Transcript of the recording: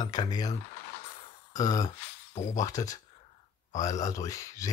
Kanälen beobachtet, weil also ich sehe.